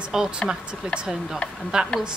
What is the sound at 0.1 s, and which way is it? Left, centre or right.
Speech, centre.